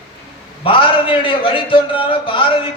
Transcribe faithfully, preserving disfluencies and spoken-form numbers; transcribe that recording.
பாரதியுடைய வழித்தோன்றால Bharathi.